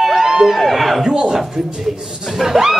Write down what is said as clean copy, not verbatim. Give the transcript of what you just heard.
Wow, you all have good taste.